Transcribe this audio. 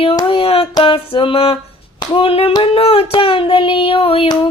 આકાશમાં, પૂનમનો ચાંદલિયો.